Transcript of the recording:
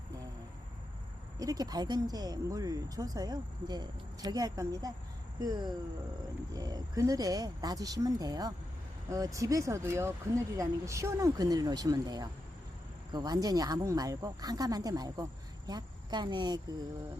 네. 이렇게 밝은 제 물 줘서요. 이제 저기 할 겁니다. 이제 그늘에 놔주시면 돼요. 집에서도요, 그늘이라는 게 시원한 그늘에 놓으시면 돼요. 완전히 암흑 말고 깜깜한 데 말고 약간의.